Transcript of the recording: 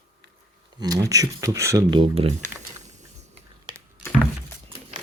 Начебто все добре.